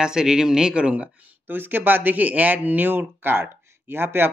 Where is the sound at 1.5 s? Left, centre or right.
Right.